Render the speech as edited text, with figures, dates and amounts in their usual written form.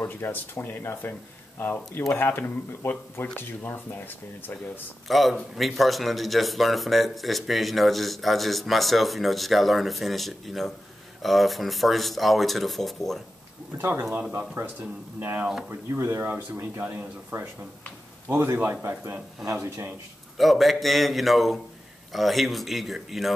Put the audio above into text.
You guys 28-0. What happened? What did you learn from that experience, I guess? Me personally, just learning from that experience, you know, I just myself, you know, just got to learn to finish it, you know, from the first all the way to the fourth quarter. We're talking a lot about Preston now, but you were there obviously when he got in as a freshman. What was he like back then, and how's he changed? Oh, back then, you know, he was eager, you know.